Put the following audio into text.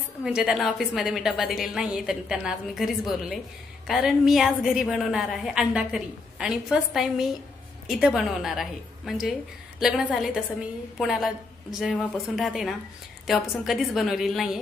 म्हणजे त्यांना ऑफिसमध्ये मी डबा दिलेला नाही आहे, तर त्यांना आज मी घरीच बोलवले, कारण मी आज घरी बनवणार आहे अंडा करी आणि फर्स्ट टाइम मी इथं बनवणार आहे. म्हणजे लग्न झाले तसं मी पुण्याला जेव्हापासून राहते ना तेव्हापासून कधीच बनवलेली नाही आहे.